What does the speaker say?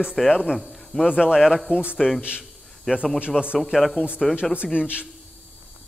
Externa, mas ela era constante. E essa motivação que era constante era o seguinte: